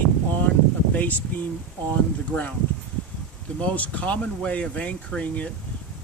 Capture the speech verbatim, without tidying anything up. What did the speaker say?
On a base beam on the ground. The most common way of anchoring it.